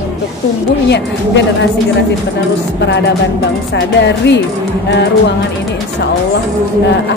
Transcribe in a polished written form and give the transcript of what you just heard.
Untuk tumbuhnya generasi-generasi penerus peradaban bangsa dari ruangan ini, insya Allah.